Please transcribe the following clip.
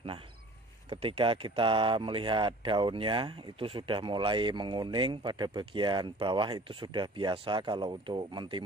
Nah, ketika kita melihat daunnya itu sudah mulai menguning pada bagian bawah, itu sudah biasa kalau untuk mentimun.